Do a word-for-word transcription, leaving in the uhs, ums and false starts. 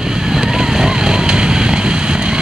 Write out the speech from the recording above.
(no speech)